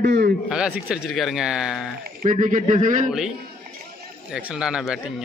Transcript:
அழகா six அடிச்சிருக்காருங்க. Mid wicket திசையில். கோலி எக்ஸலண்டான batting.